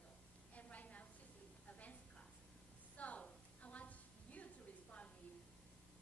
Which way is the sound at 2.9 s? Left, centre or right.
Left.